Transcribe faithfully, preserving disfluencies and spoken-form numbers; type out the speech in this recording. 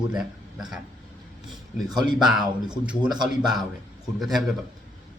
แล้วนะครับ หรือเขา rebound หรือคุณชู้ตแล้วเขา rebound เนี่ย คุณก็แทบจะแบบ